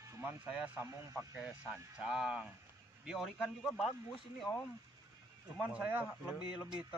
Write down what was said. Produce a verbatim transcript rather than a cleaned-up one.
Cuman saya sambung pakai sancang. Di orikan juga bagus ini, Om. Cuman saya Mantap, ya. lebih lebih.